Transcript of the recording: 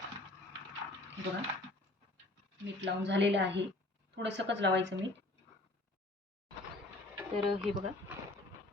हे बघा, मीठ लावून झालेलं आहे. थोडंसंच लावायचं मीठ. तर हे बघा.